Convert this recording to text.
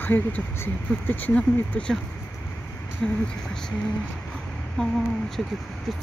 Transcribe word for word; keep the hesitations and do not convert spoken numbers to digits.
여기도 보세요. 불빛이 너무 예쁘죠? 여기 보세요. 어, 저기 불빛.